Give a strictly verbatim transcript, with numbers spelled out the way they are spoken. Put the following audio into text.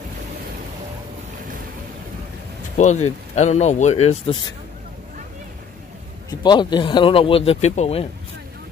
Suppose it, I don't know where is this. Suppose I don't know where the people went.